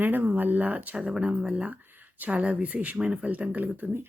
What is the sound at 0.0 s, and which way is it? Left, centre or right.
Speech, right.